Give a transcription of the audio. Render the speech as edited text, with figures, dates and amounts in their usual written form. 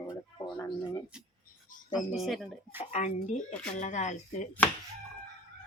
പോണെന്ന് പിന്നെ അണ്ടി ഒക്കെ ഉള്ള കാലത്ത്.